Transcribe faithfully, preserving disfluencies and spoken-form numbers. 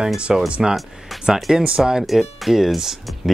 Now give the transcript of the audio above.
So it's not, it's not inside, it is the